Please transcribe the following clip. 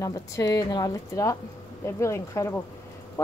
Number two, and then I lift it up. They're really incredible.